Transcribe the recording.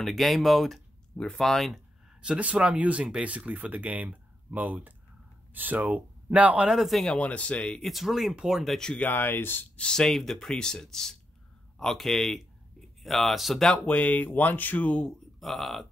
In the game mode, we're fine. So this is what I'm using basically for the game mode. So now another thing I want to say, it's really important that you guys save the presets. Okay, so that way once you